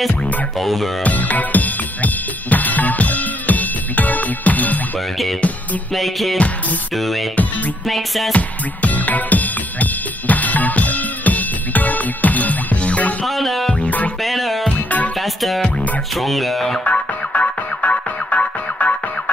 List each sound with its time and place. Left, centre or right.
0.6 s speech: centre
1.0 s music: left
5.9 s speech: centre
8.3 s music: left
13.3 s music: centre
13.7 s music: left
14.2 s music: centre
16.2 s speech: centre
16.8 s music: left